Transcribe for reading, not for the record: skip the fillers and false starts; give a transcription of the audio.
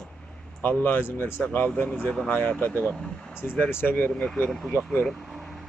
Allah izin verirse kaldığımız yerden hayata devam. Sizleri seviyorum, öpüyorum, kucaklıyorum.